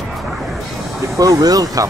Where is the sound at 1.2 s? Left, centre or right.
Right.